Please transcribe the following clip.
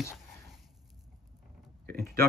Introduction.